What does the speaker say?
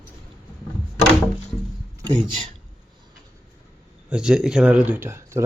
এই যে এখানে আরো দুইটা। তো।